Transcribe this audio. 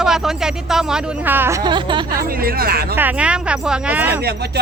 ว่าสนใจติดต่อหมอดุลค่ะ มีเลี้ยงหลานเนาะ ค่ะงามค่ะพ่องาม เลี้ยงว่าจ